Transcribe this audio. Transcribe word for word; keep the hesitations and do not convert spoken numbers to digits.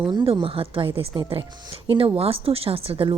ಒಂದು ಮಹತ್ವ ಇದೆ ಸ್ನೇಹಿತರೆ. ಇನ್ನು ವಾಸ್ತುಶಾಸ್ತ್ರದಲ್ಲೂ.